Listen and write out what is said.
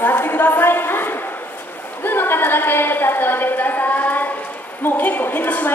座ってください。グーの方だけ立っておいてください。もう結構減ってしまい。